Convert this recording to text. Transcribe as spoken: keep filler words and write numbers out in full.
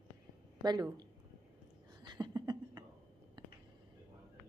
Balu.